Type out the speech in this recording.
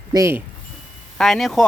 นี่ ขายในคอก